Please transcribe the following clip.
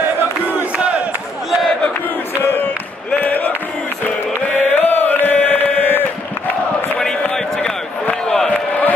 Leverkusen, Leverkusen, Leverkusen, ole, ole. 25 to go, 3-1.